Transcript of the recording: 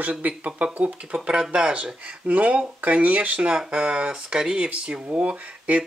Может быть, по покупке, по продаже. Но, конечно, скорее всего, это.